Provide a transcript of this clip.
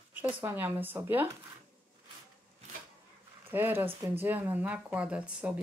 Przesłaniamy sobie. Teraz będziemy nakładać sobie.